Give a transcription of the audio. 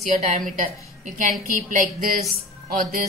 Your diameter. You can keep like this or this.